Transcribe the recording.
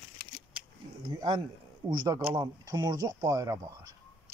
Ən ucda qalan tumurcuq bayıra baxır.